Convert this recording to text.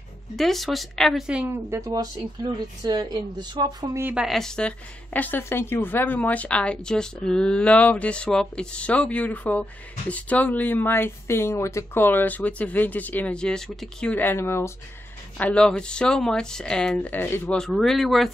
This was everything that was included in the swap for me by Esther. Esther, thank you very much. I just love this swap. It's so beautiful. It's totally my thing with the colors, with the vintage images, with the cute animals. I love it so much, and it was really worth